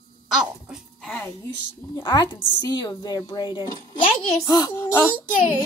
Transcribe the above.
Oh, hey, I can see you there, Brayden. Yeah, your sneakers.